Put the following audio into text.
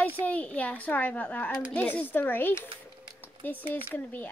So yeah, sorry about that. This is the reef. This is going to be